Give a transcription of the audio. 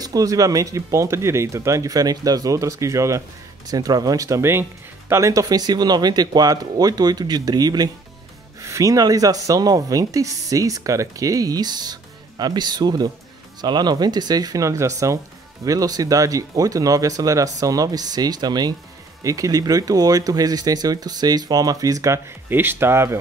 Exclusivamente de ponta direita, tá? Diferente das outras que joga de centroavante também. Talento ofensivo 94, 88 de drible. Finalização 96, cara. Que isso? Absurdo. Salah 96 de finalização. Velocidade 89, aceleração 96 também. Equilíbrio 88, resistência 86, forma física estável.